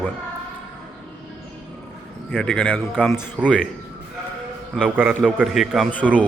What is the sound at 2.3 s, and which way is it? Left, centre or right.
Speech, centre.